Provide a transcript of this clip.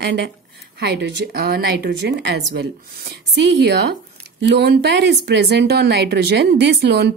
and hydrogen, nitrogen as well. See here, lone pair is present on nitrogen. This lone